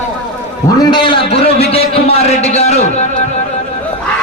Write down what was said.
ఉండేల గురు విజయ్ కుమార్ రెడ్డి గారు.